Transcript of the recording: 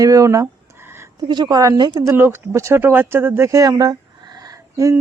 নেবেও না, তো কিছু করার নেই। কিন্তু লোক ছোটো বাচ্চাদের দেখে আমরা।